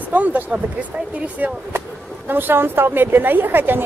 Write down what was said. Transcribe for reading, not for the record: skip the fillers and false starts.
Крестом, дошла до креста и пересела. Потому что он стал медленно ехать, они